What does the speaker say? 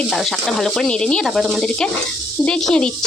দাঁড়াও, শাকটা ভালো করে নেড়ে নিয়ে তারপরে তোমাদেরকে দেখিয়ে দিচ্ছি।